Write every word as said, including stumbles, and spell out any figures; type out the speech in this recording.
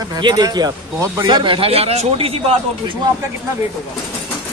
ये देखिए आप, बहुत बढ़िया बैठा जा रहा है। छोटी सी बात और पूछूंगा, आपका कितना वेट होगा?